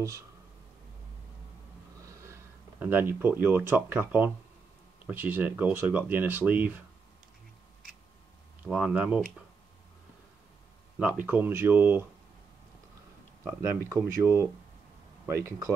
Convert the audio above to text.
And then you put your top cap on, which is also got the inner sleeve. Line them up. That then becomes your where you can